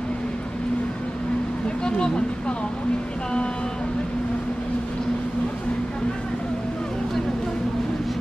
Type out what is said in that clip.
색깔로 반죽한 어묵입니다.